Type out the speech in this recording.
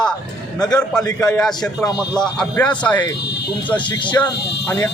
नगरपालिका या क्षेत्रामधला अभ्यास आहे. तुमचं शिक्षण आणि.